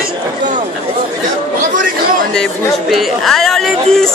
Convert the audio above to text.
On est bouche bée. Alors les 10.